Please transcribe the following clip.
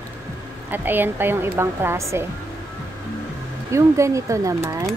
At ayan pa yung ibang klase. Yung ganito naman,